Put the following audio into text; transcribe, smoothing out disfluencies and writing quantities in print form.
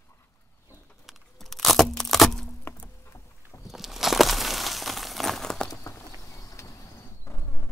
(no speech)